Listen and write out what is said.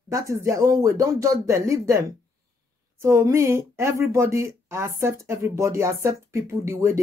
That is their own way. Don't judge them. Leave them. So me, everybody, I accept everybody, accept people the way they